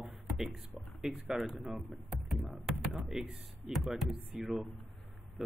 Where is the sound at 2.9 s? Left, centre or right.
Centre.